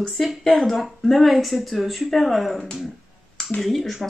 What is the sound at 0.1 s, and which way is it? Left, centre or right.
Speech, centre.